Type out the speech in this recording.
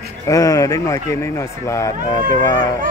ເດັກນ້ອຍເກັ່ງ ເດັກນ້ອຍສະຫຼາດ ແປວ່າ